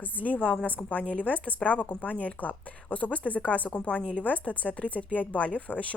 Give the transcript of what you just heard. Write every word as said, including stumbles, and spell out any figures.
Зліва у нас компанія Лівеста, справа компанія Ель Клаб. Особистий заказ у компанії Лівеста – це тридцять п'ять балів, що